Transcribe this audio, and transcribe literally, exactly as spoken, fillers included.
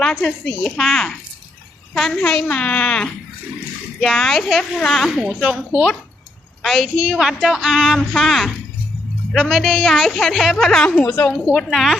ราชสีห์ค่ะ ท่านให้มา ย้ายเทพราหูทรงครุฑไปที่วัดเจ้าอามค่ะ เราไม่ได้ย้ายแค่เทพราหูทรงครุฑนะ